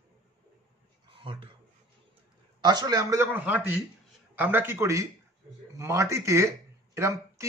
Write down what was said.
হাঁটা। আসলে আমরা যখন হাঁটি, আমরা কি করি, মাটিতে এরম।